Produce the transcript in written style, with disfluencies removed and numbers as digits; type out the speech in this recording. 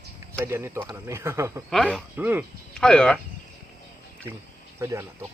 ไส้เดือนนี่ตัวขนาดนี้ ฮะ ใช่เหรอ จริง ไส้เดือนอะตัว